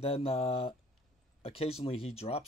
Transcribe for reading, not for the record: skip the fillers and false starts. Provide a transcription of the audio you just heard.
Then occasionally he drops.